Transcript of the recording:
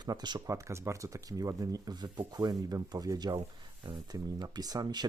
Też okładka z bardzo takimi ładnymi, wypukłymi, bym powiedział, tymi napisami.